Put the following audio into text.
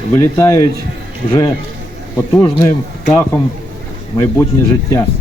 Вилітають вже потужним птахом в майбутнє життя.